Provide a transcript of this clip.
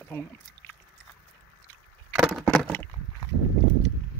Thung.